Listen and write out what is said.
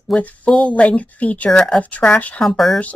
with full-length feature of trash humpers